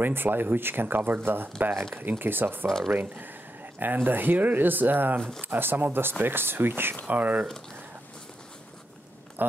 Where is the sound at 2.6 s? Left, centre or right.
Centre.